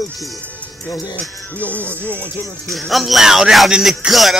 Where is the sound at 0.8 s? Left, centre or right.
Left.